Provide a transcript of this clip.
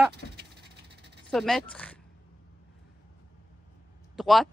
Se mettre droite.